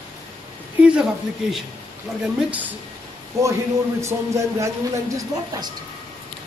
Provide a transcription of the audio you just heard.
Ease of application. One can mix Kohinoor with Somezyme granule and just broadcast.